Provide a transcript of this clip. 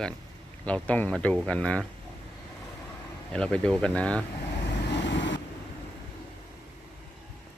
เราต้องมาดูกันนะ เดี๋ยวเราไปดูกันนะ